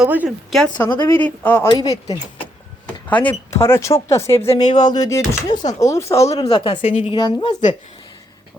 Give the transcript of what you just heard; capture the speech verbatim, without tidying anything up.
Babacığım gel sana da vereyim. Aa, ayıp ettin. Hani para çok da sebze meyve alıyor diye düşünüyorsan olursa alırım zaten, seni ilgilendirmez de.